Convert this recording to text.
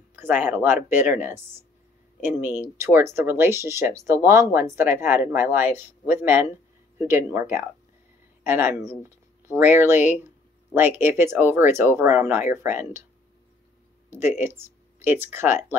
Because I had a lot of bitterness in me towards the relationships, the long ones that I've had in my life with men who didn't work out. And I'm rarely, like, if it's over, it's over and I'm not your friend. It's cut.